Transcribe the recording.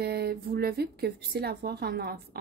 Vous lever pour que vous puissiez la voir en